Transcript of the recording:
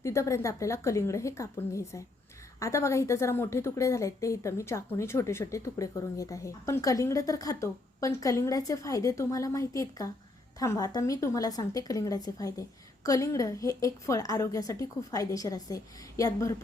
तिथंपर्यंत आपल्याला कलिंगड हे कापून घ्यायचं आहे. आता बघा, इथं जरा मोठे तुकडे झाले, ते इथं मी चाकूने छोटे छोटे तुकडे करून घेत आहे. आपण कलिंगड तर खातो, पण कलिंगडाचे फायदे तुम्हाला माहिती आहेत का? थांबा, आता मी तुम्हाला सांगते कलिंगडाचे फायदे. कलिंगड हे एक फळ आरोग्यासाठी खूप फायदेशीर असते. यात भरपूर